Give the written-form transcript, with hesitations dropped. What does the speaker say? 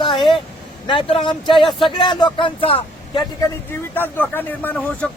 आहे, नाहीतर आमच्या या सगळ्या लोकांचा त्या ठिकाणी जीवितास धोका निर्माण होऊ शकतो.